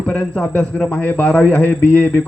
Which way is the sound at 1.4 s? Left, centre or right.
Left.